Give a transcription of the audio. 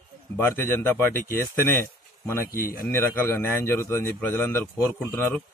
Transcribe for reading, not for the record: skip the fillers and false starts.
భారతీయ జనతా పార్టీకి వేస్తేనే మనకి అన్ని రకాలుగా న్యాయం జరుగుతుందని చెప్పి ప్రజలందరూ కోరుకుంటున్నారు.